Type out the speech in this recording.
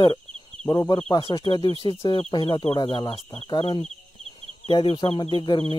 तर बरोबर 65व्या दिवशीच पहिला तोडा झाला असता, कारण त्या दिवसामध्ये गरमी.